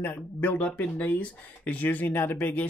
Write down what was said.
build up in these is usually not a big issue.